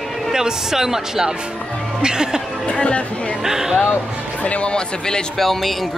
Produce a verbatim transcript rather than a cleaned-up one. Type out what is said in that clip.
There was so much love. I love him. Well, if anyone wants a Village Belle meet and greet,